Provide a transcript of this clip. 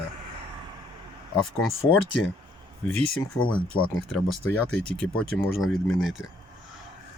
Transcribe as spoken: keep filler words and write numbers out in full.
А в комфорті вісім хвилин платних треба стояти, і тільки потім можна відмінити.